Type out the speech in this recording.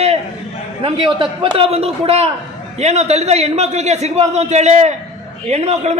ನಮಗೆ ಇವತ್ತು ಹಕ್ಕುಪತ್ರ ಬಂದರೂ ಕೂಡ ಏನೋ ದಲಿತ ಹೆಣ್ಮಕ್ಳಿಗೆ ಸಿಗಬಾರ್ದು ಅಂತೇಳಿ ಹೆಣ್ಮಕ್ಳ.